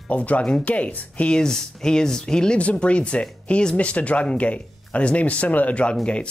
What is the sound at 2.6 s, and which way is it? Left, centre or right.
Speech, left.